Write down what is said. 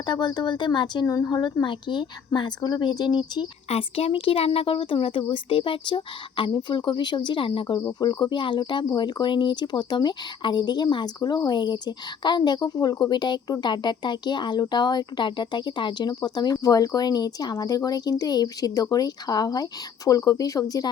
কথা বলতে বলতে মাছে নুন হলুদ মাখিয়ে মাছগুলো ভেজে নিচ্ছি। আজকে আমি কি রান্না করব তোমরা তো বুঝতেই পারছো, আমি ফুলকপি সবজি রান্না করব। ফুলকপি আলুটা বয়েল করে নিয়েছি প্রথমে, আর এদিকে মাছগুলো হয়ে গেছে। কারণ দেখো ফুলকপিটা একটু ডাঁট ডাঁট থাকে, আলুটাও একটু ডাঁট ডাঁট থাকে, তার জন্য প্রথমে বয়েল করে নিয়েছি। আমাদের ঘরে কিন্তু এই সিদ্ধ করেই খাওয়া হয় ফুলকপি সবজি।